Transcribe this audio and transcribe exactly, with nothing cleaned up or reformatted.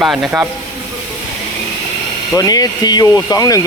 บ้านนะครับ ตัวนี้ ที ยู สองหนึ่ง